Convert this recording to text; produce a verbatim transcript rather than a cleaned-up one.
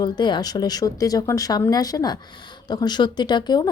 বলতে আসলে সত্যি যখন সামনে আসে না, তখন সত্যিটাকেও না।